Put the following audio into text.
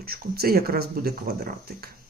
Це якраз буде квадратик.